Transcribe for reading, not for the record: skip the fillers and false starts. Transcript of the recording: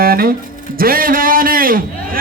Jai Bhavani.